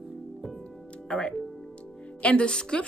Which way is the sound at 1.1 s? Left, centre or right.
Centre.